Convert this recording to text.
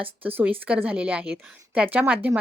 जास्त सोयीस्कर झालेले आहेत. त्याच्या माध्यमातून.